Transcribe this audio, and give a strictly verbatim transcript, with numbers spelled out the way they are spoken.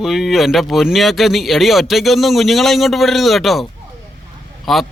അയ്യോ എന്റെ പൊന്നിയൊക്കെ, നീ എടി ഒറ്റയ്ക്കൊന്നും കുഞ്ഞുങ്ങളെ ഇങ്ങോട്ട് വിടരുത് കേട്ടോ.